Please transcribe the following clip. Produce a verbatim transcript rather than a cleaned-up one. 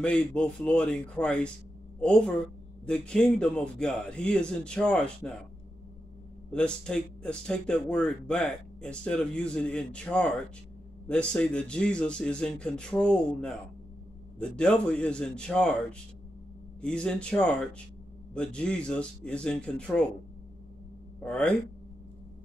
Made both Lord and Christ over the kingdom of God. He is in charge now. Let's take let's take that word back. Instead of using in charge, let's say that Jesus is in control now. The devil is in charge. He's in charge, but Jesus is in control. All right?